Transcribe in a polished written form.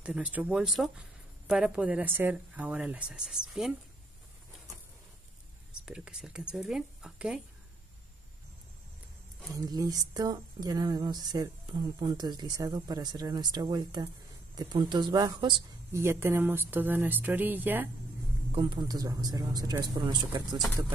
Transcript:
De nuestro bolso para poder hacer ahora las asas. Bien, espero que se alcance a ver bien. Ok, bien, listo. Ya nada más vamos a hacer un punto deslizado para cerrar nuestra vuelta de puntos bajos y ya tenemos toda nuestra orilla con puntos bajos. Ahora vamos otra vez por nuestro cartoncito.